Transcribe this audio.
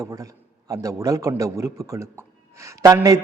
உடல், அந்த உடல் கொண்ட உறுப்புகளுக்கும் தன்னை.